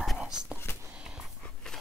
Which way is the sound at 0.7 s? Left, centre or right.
Left.